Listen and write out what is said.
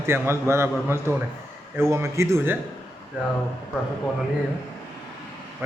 ત્યાં બરાબર મળતું ને એવું અમે કીધું છે. કપડાં સુકવવાનું લઈએ.